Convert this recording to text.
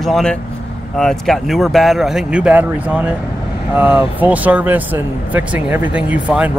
On it. It's got newer battery, I think new batteries on it. Full service and fixing everything you find.